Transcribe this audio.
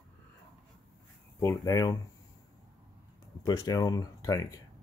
Pull it down and push down on the tank.